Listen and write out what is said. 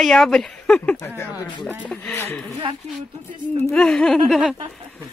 Ноябрь. Жаркий вот тут. Да.